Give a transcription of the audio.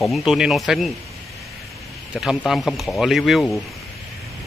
ผมตูนอินโนเซนต์ จะทำตามคำขอรีวิว